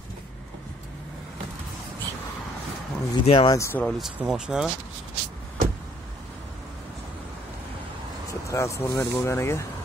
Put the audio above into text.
Video ham ancha chiroyli chiqdi mashinani. Shu transformer bo'lganiga.